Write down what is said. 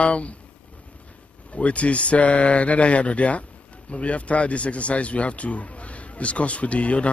It is neither here nor there. Maybe after this exercise, we have to discuss with the other.